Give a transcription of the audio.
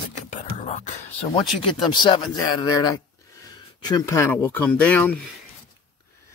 Take a better look. So once you get them sevens out of there, that trim panel will come down.